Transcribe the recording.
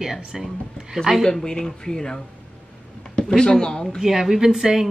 Yeah, same. Because we've been waiting for, you know, for so long. Yeah, we've been saying